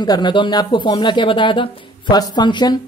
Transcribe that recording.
करना है। तो हमने आपको फॉर्मूला क्या बताया था, फर्स्ट फंक्शन।